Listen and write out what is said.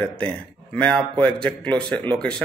रहते हैं। मैं आपको एग्जैक्ट लोकेशन।